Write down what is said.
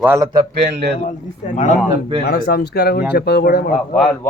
వాళ్ళ తప్పేం లేదు, మన తప్పేం మన లేదు. సంస్కారం గురించి చెప్పకపోవడం. వాళ్ళు.